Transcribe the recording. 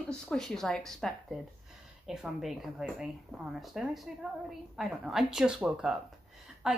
As squishy as I expected, if I'm being completely honest. Did I say that already? I don't know. I just woke up.